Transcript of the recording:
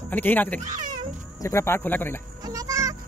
ମାନେ କେହି ନାହାନ୍ତି ଦେଖ, ସେ ପୁରା ପାର୍କ ଖୋଲା କରାଇଲା।